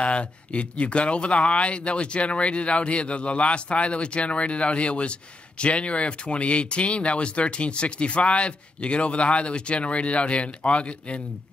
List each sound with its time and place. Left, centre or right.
0.0 s speech: left